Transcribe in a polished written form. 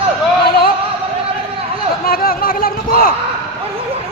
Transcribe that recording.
माग माग लाग नको.